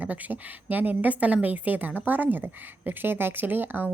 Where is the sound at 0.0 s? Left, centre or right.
Right.